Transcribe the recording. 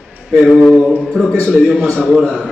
Pero creo que eso le dio más sabor.